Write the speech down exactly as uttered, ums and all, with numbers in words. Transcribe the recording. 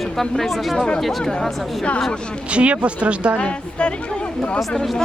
Там произошла утечка газа в счетчик. Чи є постраждалі?